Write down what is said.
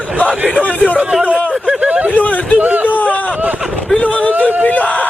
Lan Bilo ölüyorum Bilo. Bilo öldü Bilo. Bilo öldü Bilo.